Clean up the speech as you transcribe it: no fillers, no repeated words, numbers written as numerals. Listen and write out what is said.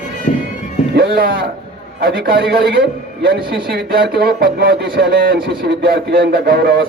ಎಲ್ಲ ಅಧಿಕಾರಿಗಳಿಗೆ ಎನ್ಸಿಸಿ ವಿದ್ಯಾರ್ಥಿಗಳು, ಪದ್ಮಾವತಿ ಶಾಲೆ ಎನ್ಸಿಸಿ ವಿದ್ಯಾರ್ಥಿಗಳಿಂದ ಗೌರವ.